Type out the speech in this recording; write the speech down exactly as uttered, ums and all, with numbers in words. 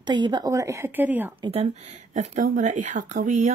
طيبة أو رائحة كريهة. إذا الثوم رائحة قوية.